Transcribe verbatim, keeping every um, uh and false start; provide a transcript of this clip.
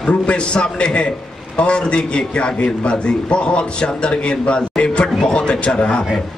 रूपेश सामने है और देखिए क्या गेंदबाजी, बहुत शानदार गेंदबाजी, एफर्ट बहुत अच्छा रहा है।